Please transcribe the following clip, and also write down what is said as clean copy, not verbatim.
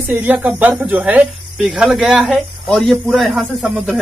इस एरिया का बर्फ जो है पिघल गया है और ये पूरा यहाँ से समुद्र है।